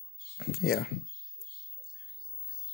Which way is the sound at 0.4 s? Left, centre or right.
Left.